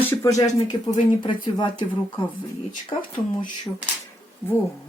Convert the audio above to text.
Наші пожежники повинні працювати в рукавичках, тому що вогонь.